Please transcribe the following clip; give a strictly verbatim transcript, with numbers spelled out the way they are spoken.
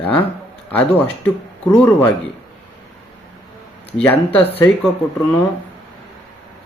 ಅದು ಅಷ್ಟು ಕ್ರೂರವಾಗಿ ಎಂಥ ಸೈಕೋ ಕೊಟ್ರು.